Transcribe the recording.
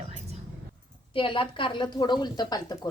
तेलात कारलं थोडं उलतं पालतं करून.